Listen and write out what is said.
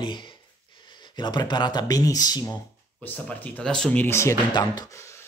Che l'ha preparata benissimo questa partita. Adesso mi risiedo intanto.